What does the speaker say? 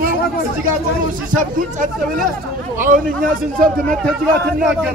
እዚህ ጋር ቆመው ሲሰብኩ ጸጥ ብለህ አሁን እኛ ስንሰብክ መጥተህ እዚህ ጋር ትናገር።